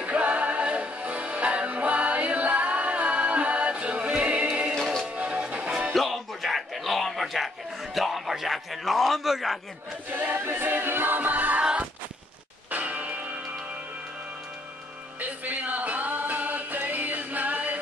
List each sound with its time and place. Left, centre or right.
0.0 s music: right
5.9 s a sound: centre
10.1 s choir: right
10.4 s a capella: right
12.7 s church bell: right
15.1 s music: right